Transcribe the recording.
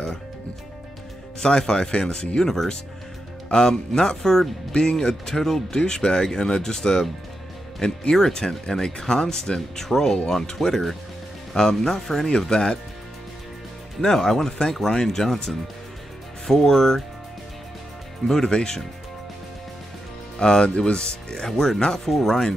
sci-fi fantasy universe. Not for being a total douchebag and an irritant and a constant troll on Twitter. Not for any of that. No, I want to thank Rian Johnson for motivation. Were it not for Rian